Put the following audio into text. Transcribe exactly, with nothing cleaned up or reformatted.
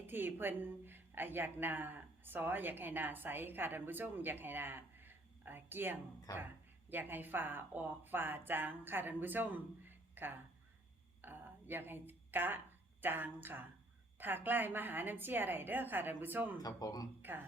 ที่เพิ่นอ่าอยากหน้าซออยากให้หน้าใสค่ะท่านผู้ชมอยากให้หน้า อ่าเกลี้ยงค่ะ อยากให้ฝ้าออกฝ้าจางค่ะท่านผู้ชมค่ะ อ่าอยากให้กะจางค่ะทักไลน์มาหาน้ำเชียร์ได้เด้อค่ะท่านผู้ชม ครับผม ค่ะ